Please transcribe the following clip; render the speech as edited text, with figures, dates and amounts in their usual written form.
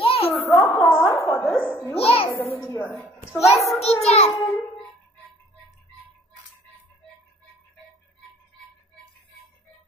To rock on for this new academic year. So Yes, welcome, teacher. Children.